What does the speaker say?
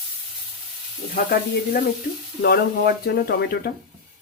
ঢাকা দিয়ে দিলাম একটু নরম হওয়ার জন্য টমেটোটা।